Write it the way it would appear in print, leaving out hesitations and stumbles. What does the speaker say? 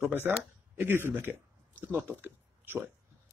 ربع ساعة، اجري في المكان، اتنطط كده شوية.